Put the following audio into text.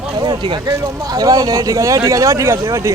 ঠিক আছে, এবার ঠিক আছে, ঠিক আছে, এবার ঠিক আছে, এবার ঠিক।